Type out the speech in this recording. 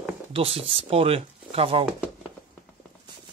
Dosyć spory kawał.